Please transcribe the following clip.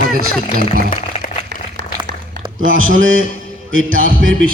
আমাদের শিকদারপাড়া। তো আসলে এই টার্ফের বিষয়।